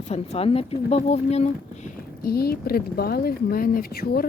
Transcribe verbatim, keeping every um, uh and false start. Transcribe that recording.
Фанфан напівбавовняну. І придбали в мене вчора.